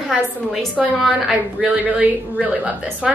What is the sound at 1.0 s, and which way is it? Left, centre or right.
A woman's voice, centre.